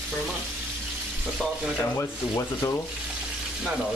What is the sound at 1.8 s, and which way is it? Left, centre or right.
Sanding, left.